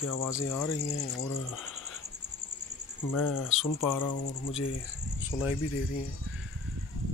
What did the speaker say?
आवाज़ें आ रही हैं और मैं सुन पा रहा हूँ और मुझे सुनाई भी दे रही हैं।